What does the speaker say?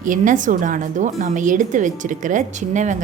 எண்ணெய் சூடானதும் நம்ம எடுத்து வச்சிருக்கிற சின்ன வெங்காயம்.